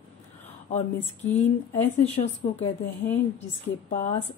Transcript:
और मिस्कीन ऐसे शख्स को कहते हैं जिसके पास।